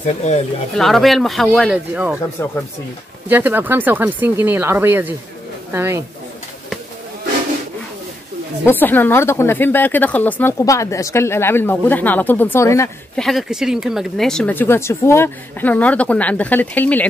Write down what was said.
آلي. العربية المحوله دي 55. دي هتبقى ب 55 جنيه العربية دي. تمام. بصوا إحنا النهارده كنا فين بقى كده، خلصنا لكم بعض اشكال الالعاب الموجودة. إحنا على طول بنصور هنا، في حاجات كتير يمكن ما جبناهاش، اما تيجوا هتشوفوها. إحنا النهارده كنا عند خالد حلمي.